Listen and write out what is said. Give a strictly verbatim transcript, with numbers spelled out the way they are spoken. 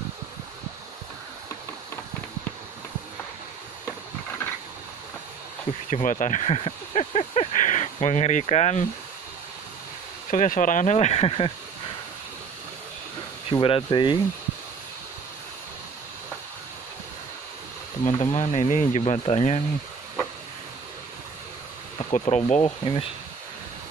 Uh, jembatan mengerikan. Sok ya sorangan lah. Si berat teuing. Teman-teman, ini jembatannya nih. Takut roboh ini.